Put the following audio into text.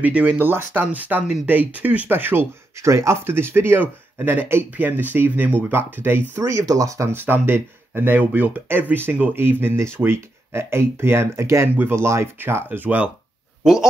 Be doing the Last Stand Standing Day 2 special straight after this video, and then at 8 PM this evening we'll be back to day 3 of the Last Stand Standing, and they will be up every single evening this week at 8 PM, again with a live chat as well. Well,